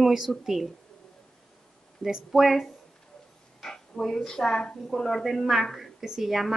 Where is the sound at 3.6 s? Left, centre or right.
Centre.